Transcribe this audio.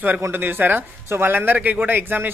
వరకు ఉంటుంది చూసారా. సో వాళ్ళందరికీ కూడా ఎగ్జామినేషన్.